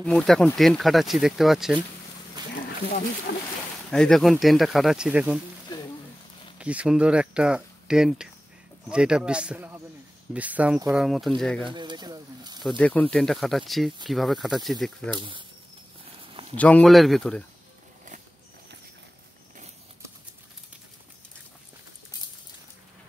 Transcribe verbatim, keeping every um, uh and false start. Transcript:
মুহূর্তে এখন টেন্ট খাটাচ্ছি, দেখতে পাচ্ছেন। এই দেখুন টেন্টটা খাটাচ্ছি, দেখুন কি সুন্দর একটা টেন্ট, যেটা বিশ্রাম করার মতন জায়গা। তো দেখুন টেন্টটা খাটাচ্ছি, কিভাবে খাটাচ্ছি দেখতে থাকুন, জঙ্গলের ভিতরে।